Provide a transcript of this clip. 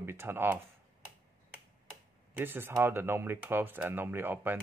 Be turned off. This is how the normally closed and normally open.